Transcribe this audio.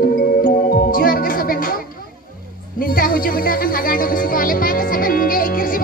Juar ge saben ko. Nenta huju beta kan haga ando misi ko, ale pate saben ge ikir.